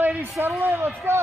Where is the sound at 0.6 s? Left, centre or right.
Right.